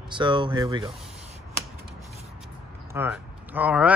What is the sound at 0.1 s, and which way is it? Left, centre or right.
Speech, centre.